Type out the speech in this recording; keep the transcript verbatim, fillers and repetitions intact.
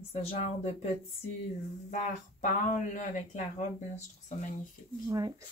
Ce genre de petit vert pâle là, avec la robe, là, je trouve ça magnifique. Ouais.